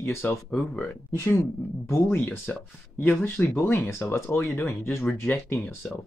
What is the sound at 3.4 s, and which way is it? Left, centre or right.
Speech, left.